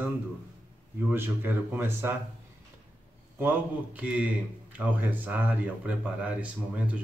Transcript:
E hoje eu quero começar com algo que, ao rezar e ao preparar esse momento de